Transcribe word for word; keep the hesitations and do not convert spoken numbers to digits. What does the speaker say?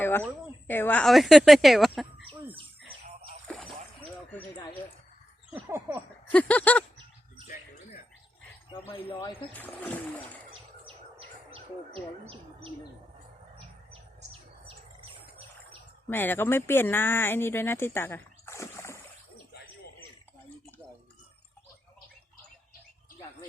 วะใหญ่วะเอาไปขึ้นเลยใหญ่วะ เออเอาขึ้นให้ได้เออ ก็ไม่ลอยสักทีเลยอ่ะ โอ้โหรู้สึกดีเลย แหม่แล้วก็ไม่เปลี่ยนหน้าไอ้นี่ด้วยนะที่ตักอะ อยากเล่น